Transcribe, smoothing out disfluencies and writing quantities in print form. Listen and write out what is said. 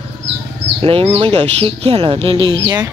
Lấy mới giờ xí kia là đi đi ha.